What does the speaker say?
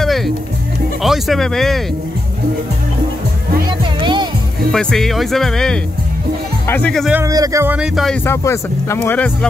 Bebe. Hoy se bebe. Pues sí, hoy se bebe. Así que, señor, mire qué bonito. Ahí está, pues, las mujeres.